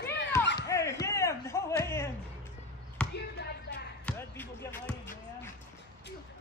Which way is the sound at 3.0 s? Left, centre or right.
Centre.